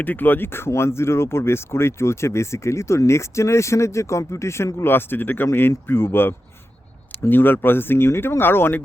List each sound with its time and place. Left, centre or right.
0.0 s speech: left